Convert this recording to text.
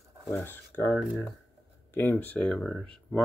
Wes Gardner, Game Savers,